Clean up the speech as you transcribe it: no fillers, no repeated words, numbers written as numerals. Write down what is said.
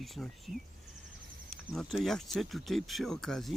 Okoliczności. No to ja chcę tutaj przy okazji.